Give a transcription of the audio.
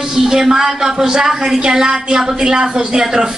Γεμάτο από ζάχαρη και αλάτι από τη λάθος διατροφή.